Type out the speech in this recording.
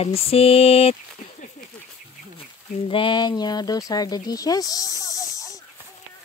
Pansit. And then, those are the dishes.